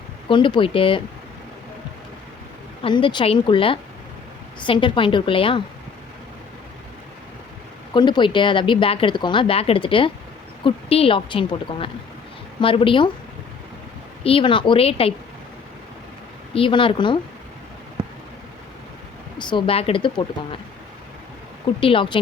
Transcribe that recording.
கொண்டு போயிட்டு அந்த செயின்குள்ளே சென்டர் பாயிண்ட் இருக்கு இல்லையா, கொண்டு போயிட்டு அதை அப்படியே பேக் எடுத்துக்கோங்க. பேக் எடுத்துகிட்டு குட்டி லாக் செயின் போட்டுக்கோங்க. மறுபடியும் ஈவனாக ஒரே டைப் ஈவனாக இருக்கணும். ஸோ பேக் எடுத்து போட்டுக்கோங்க. குட்டி லாக் செயின்.